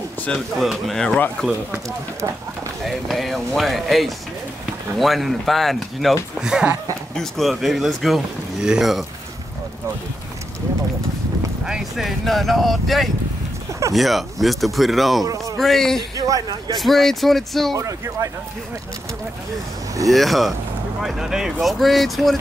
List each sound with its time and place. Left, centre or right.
0.6 s speech: centre
2.8 s speech: centre
6.3 s speech: centre
7.2 s speech: centre
11.6 s speech: centre
12.3 s speech: centre
16.2 s speech: right
16.7 s speech: centre
17.7 s speech: right
20.1 s speech: centre